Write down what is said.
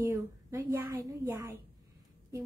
Nhiều, nó dai, nó dài. Nhưng.